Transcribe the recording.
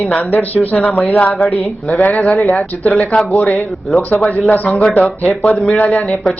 नांदेड शिवसेना महिला आघाडी नव्याने झालेल्या चित्रलेखा गोरे लोकसभा जिल्हा संघटक हे पद मिळाल्याने.